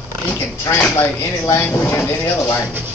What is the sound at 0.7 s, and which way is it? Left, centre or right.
Speech, left.